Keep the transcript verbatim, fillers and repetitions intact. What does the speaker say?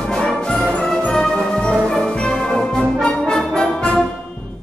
(no speech)